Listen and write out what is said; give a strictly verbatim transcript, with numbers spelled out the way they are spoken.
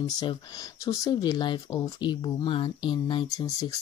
Himself to save the life of Igbo man in nineteen sixty.